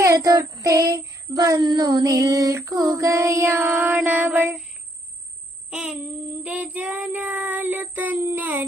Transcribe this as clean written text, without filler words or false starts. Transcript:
തൊട്ടേ വന്നു നിൽക്കുകയാണവൾ. എന്റെ ജനാല തന്നെ.